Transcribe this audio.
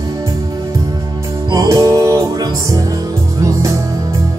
Oh, Ram Santo.